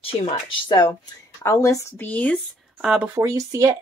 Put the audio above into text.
too much. So I'll list these before you see it.